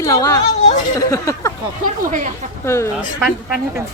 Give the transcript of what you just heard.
แล้วอะ โคตรอวยอ่ะ เออ ปั้นปั้นให้เป็น